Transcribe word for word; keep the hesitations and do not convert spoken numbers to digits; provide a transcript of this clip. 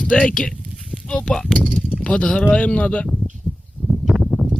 Стейки. Опа. Подгораем надо.